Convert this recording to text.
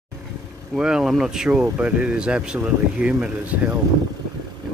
Well, I'm not sure, but it is absolutely humid as hell.